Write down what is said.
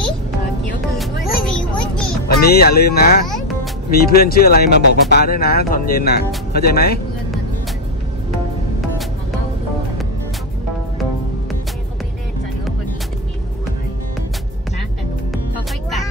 เคี้ยวคืนด้วย วันนี้อย่าลืมนะ มีเพื่อนชื่ออะไรมาบอกป๊าป๊าด้วยนะตอนเย็นน่ะ เข้าใจไหม เพื่อนมาด้วย มาเล่าด้วย แม่ก็ไม่แน่ใจว่าวันนี้เป็นเมนูอะไร นะแต่หนูค่อยๆกัด